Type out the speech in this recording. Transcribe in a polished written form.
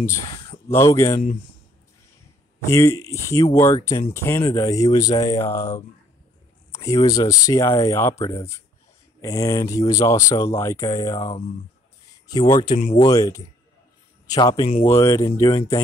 Logan, he worked in Canada. He was a CIA operative, and he was also like he worked in wood, chopping wood and doing things.